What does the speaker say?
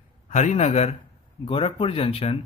Harinagar, Gorakhpur Junction.